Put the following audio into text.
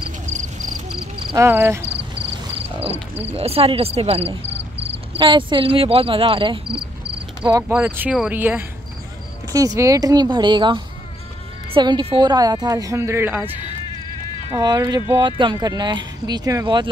सारे रास्ते बंद हैं। खैर स्टिल मुझे बहुत मज़ा आ रहा है, वॉक बहुत अच्छी हो रही है, at least wait नहीं बढ़ेगा। 74 आया था अल्हम्दुलिल्लाह आज, और मुझे बहुत कम करना है। बीच में मैं बहुत।